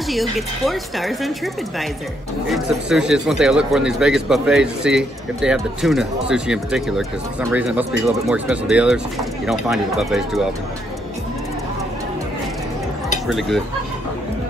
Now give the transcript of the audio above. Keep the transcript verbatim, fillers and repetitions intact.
Gets four stars on TripAdvisor. Eating some sushi. It's one thing I look for in these Vegas buffets to see if they have the tuna sushi in particular, because for some reason it must be a little bit more expensive than the others. You don't find it at buffets too often. It's really good.